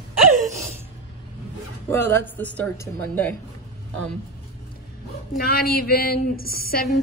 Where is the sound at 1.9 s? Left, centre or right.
Centre.